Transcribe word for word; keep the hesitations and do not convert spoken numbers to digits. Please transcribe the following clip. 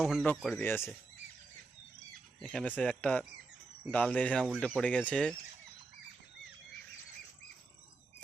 ভণ্ড করে দিয়েছে। এখানে সে একটা ডাল দিয়েছিলাম, উল্টে পড়ে গেছে।